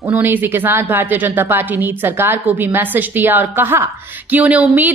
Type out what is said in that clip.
उन्होंने इसी के साथ भारतीय जनता पार्टी नीत सरकार को भी मैसेज दिया और कहा कि उन्हें उम्मीद।